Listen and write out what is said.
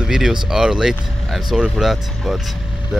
The videos are late, I'm sorry for that, but